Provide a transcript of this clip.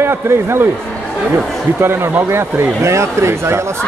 Ganha 3, né, Luiz? Viu? Vitória normal ganha 3, né? Ganha 3, aí ela se